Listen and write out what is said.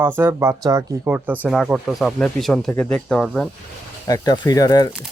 আছে, বাচ্চা কি করতেছে না করতেছে আপনি পিছন থেকে দেখতে পারবেন। একটা ফিডারের।